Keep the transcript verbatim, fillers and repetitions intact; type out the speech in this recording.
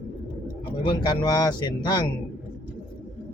เอาไปเบิ่งกันว่าเส้นทาง